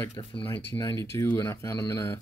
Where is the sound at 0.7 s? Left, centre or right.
Centre.